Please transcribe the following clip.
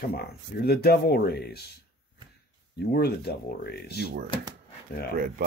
Come on. You're the Devil Rays. You were the Devil Rays. You were. Yeah. Brad.